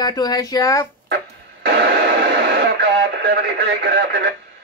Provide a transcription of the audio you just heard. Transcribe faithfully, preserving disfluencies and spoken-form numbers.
To H F. Cop seventy-three, good afternoon.